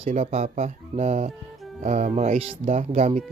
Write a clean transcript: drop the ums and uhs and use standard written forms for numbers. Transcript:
Sila Papa na mga isda gamit.